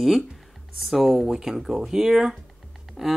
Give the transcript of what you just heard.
So we can go here.